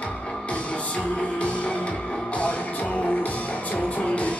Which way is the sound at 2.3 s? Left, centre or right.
Left.